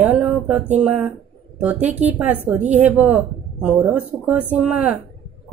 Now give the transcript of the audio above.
ନୟନ ପ୍ରତିମା, ତୋତେ କି ପାଶୋରି ହେବ ମୋର ସୁଖ ସୀମା।